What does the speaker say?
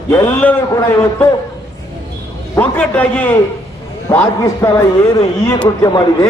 ಎಲ್ಲರೂ ಕೂಡ ಇವತ್ತು ಒಗ್ಗಟ್ಟಾಗಿ ಪಾಕಿಸ್ತಾನ ಏನು ಈ ಕೃತ್ಯ ಮಾಡಿದೆ.